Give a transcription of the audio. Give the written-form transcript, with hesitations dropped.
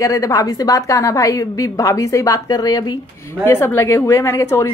कर रहे थे भाभी से बात, कान्हा भाई भी भाभी से ही बात कर रहे हैं अभी। ये सब लगे हुए हैं। मैंने कहा चोरी।